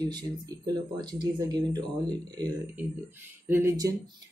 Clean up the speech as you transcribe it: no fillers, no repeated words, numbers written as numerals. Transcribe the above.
Equal opportunities are given to all in religion.